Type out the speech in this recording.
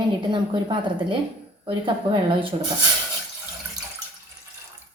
വേണ്ടിയിട്ട് നമുക്കൊരു പാത്രത്തിൽ ഒരു കപ്പ് വെള്ളം ഒഴിച്ചു കൊടുക്കാം.